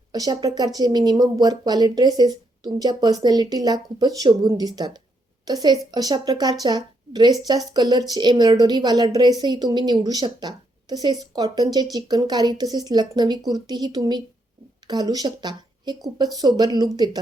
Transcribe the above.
अशा प्रकारचे minimum वर्कवाले dresses तुमच्या पर्सनॅलिटीला खूपच शोभून दिसतात. तसेच अशा प्रकारच्या ड्रेसच्याच कलरची एम्ब्रॉयडरीवाला ड्रेसही तुम्ही निवडू शकता. तसेच कॉटनचे चिकनकारी तसेच लखनवी कुर्तीही तुम्ही घालू शकता. हे खूपच सोबर लुक देतात.